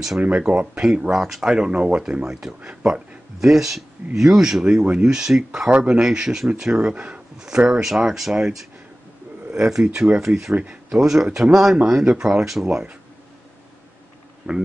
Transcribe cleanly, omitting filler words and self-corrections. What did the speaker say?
Somebody might go out paint rocks. I don't know what they might do. But this, usually, when you see carbonaceous material, ferrous oxides, Fe2, Fe3, those are, to my mind, the products of life.